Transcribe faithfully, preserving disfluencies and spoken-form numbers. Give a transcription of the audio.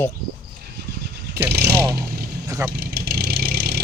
หก เจ็ดช่อนะครับ